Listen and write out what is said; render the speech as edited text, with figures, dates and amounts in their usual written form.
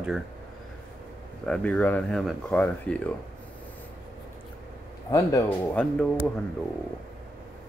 I'd be running him in quite a few. Hundo, hundo, hundo.